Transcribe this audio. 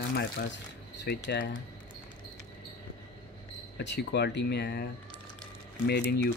हमारे पास स्विच है, अच्छी क्वालिटी में है, मेड इन।